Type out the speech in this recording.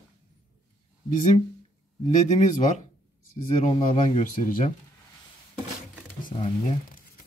Bizim LED'imiz var. Sizlere onlardan göstereceğim. Bir saniye.